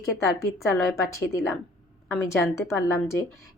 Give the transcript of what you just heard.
তার পিত্রালয়ে পাঠিয়ে দিলাম। আমি জানতে পারলাম যে